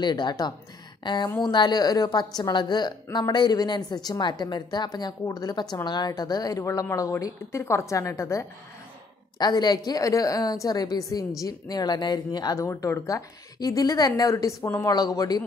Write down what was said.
ഇടുക കേട്ടോ. മൂന്നാല് ഒരു പച്ചമുളക് നമ്മുടെ എരിവിനനുസരിച്ച് മാറ്റം വരുത്തുക. അപ്പം ഞാൻ കൂടുതൽ പച്ചമുളകാണ് ഇട്ടത്, എരിവുള്ള മുളക് പൊടി ഇത്തിരി കുറച്ചാണ് ഇട്ടത്. അതിലേക്ക് ഒരു ചെറിയ പീസ് ഇഞ്ചി നീളനരിഞ്ഞ് അതും ഇട്ട് കൊടുക്കുക. ഇതിൽ തന്നെ ഒരു ടീസ്പൂൺ മുളക് പൊടിയും.